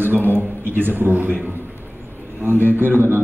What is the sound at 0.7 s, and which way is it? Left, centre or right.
Speech, right.